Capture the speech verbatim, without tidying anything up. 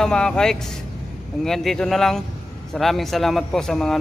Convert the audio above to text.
Mga ka-ex, hanggang dito na lang. Maraming salamat po sa mga